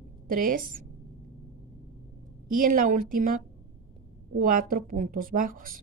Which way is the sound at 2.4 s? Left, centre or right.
Right.